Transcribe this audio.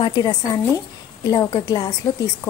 వాటి రసాన్ని ఇలా ఒక గ్లాస్లో తీసుకో.